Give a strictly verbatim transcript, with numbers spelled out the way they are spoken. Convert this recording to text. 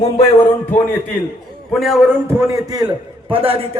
मुंबईवरून फोन येतील, पुण्यावरून फोन येतील, पदाधिकारी.